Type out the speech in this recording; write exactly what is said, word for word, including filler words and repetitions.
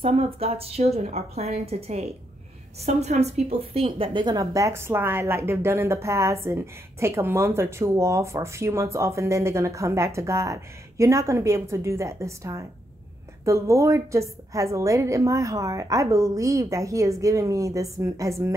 Some of God's children are planning to take. Sometimes people think that they're gonna backslide like they've done in the past and take a month or two off or a few months off, and then they're gonna come back to God. You're not gonna be able to do that this time. The Lord just has laid it in my heart. I believe that He has given me this as